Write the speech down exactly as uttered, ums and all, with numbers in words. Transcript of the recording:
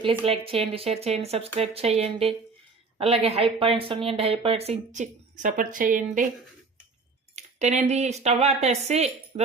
Please like చేయండి, share చేయండి, subscribe చేయండి. అలాగే హై పాయింట్స్ ఉన్నాయండి, హై పాయింట్స్ ఇచ్చి సపోర్ట్ చేయండి. తినేది స్టవ్ ఆపేసి.